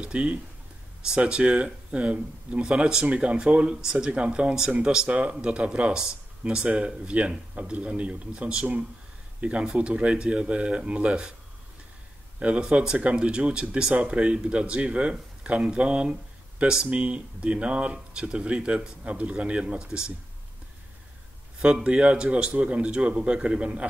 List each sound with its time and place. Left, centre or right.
0.0 s speech: centre
12.4 s speech: centre
21.5 s speech: centre